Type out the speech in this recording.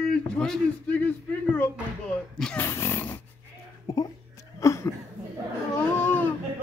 He's trying to stick his finger up my butt. What? Oh.